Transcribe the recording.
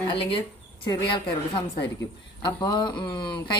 അല്ലെങ്കിൽ ചെറിയ ആൾക്കാരോട് സംസാരിക്കും. അപ്പോൾ കൈ.